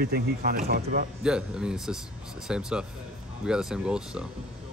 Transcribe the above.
Everything he kind of talked about? Yeah, I mean, it's just the same stuff. We got the same goals, so.